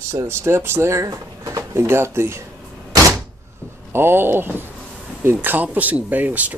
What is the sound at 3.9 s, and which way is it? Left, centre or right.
Speech, right.